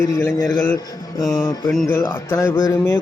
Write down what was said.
இளைஞர்கள், பெண்கள் அத்தனை பேருமே.